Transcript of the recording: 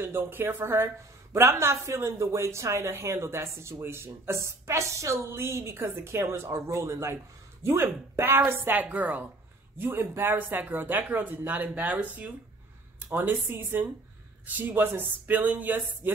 And don't care for her. But I'm not feeling the way Chyna handled that situation, especially because the cameras are rolling. Like, you embarrassed that girl. You embarrassed that girl. That girl did not embarrass you on this season. She wasn't spilling your